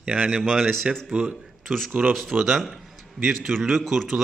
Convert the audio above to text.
Yani maalesef bu Tursko Ropstvo'dan bir türlü kurtulamıyoruz.